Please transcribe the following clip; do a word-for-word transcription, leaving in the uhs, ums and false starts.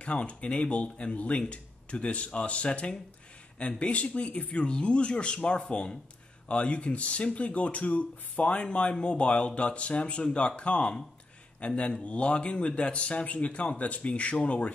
Account enabled and linked to this uh, setting. And basically, if you lose your smartphone, uh, you can simply go to find my mobile dot samsung dot com and then log in with that Samsung account that's being shown over